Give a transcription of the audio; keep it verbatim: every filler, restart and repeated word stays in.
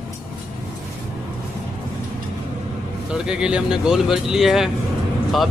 तड़के के लिए हमने गोल मिर्च लिए है।